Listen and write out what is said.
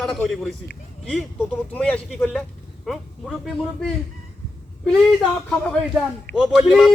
তৈরি করেছি। কি তো তুমি আসি কি করলে? হুম? মুরব্বি মুরব্বি, প্লিজ আমাকে ক্ষমা করে দেন। ও বললি।